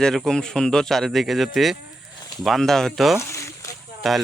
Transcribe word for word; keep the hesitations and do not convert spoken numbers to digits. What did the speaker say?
এরকম সুন্দর চারিদিকে যদি বান্ধা হতো তাহলে।